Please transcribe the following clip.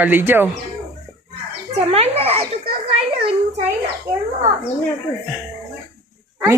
Colour hijau. Macam mana nak tukar colour ni? Saya nak tengok. Mana aku? Ni.